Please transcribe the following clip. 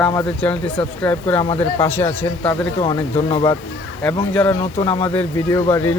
আমাদের চ্যানেলটি সাবস্ক্রাইব করে আমাদের পাশে আছেন তাদেরকেও অনেক ধন্যবাদ। এবং যারা নতুন আমাদের ভিডিও বা রিল।